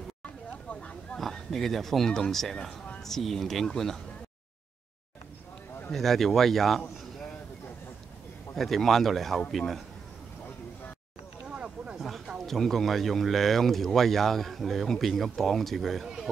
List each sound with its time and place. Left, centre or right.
0.7 s speech: centre
5.9 s speech: centre
8.5 s speech: centre
11.4 s a sound: centre
12.4 s speech: centre